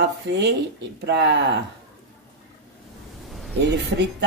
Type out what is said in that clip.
Fei pra ele fritar.